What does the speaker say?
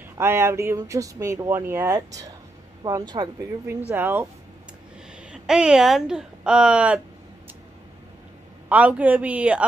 I haven't even just made one yet. But I'm trying to figure things out. And I'm gonna be